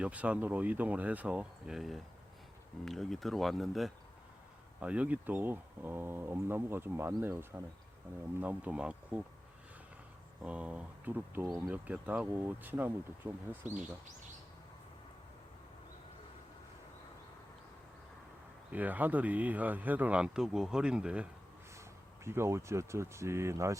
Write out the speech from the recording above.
옆산으로 이동을 해서 여기 들어왔는데, 여기 또 엄나무가 좀 많네요. 산에 엄나무도 많고 두릅도 몇 개 따고 취나물도 좀 했습니다. 예, 하늘이 해를 안 뜨고 흐린데 비가 올지 어쩔지 날씨.